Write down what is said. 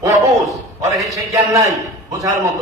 ও অবুঝ, ওর সেই জ্ঞান নাই বোঝার মতো।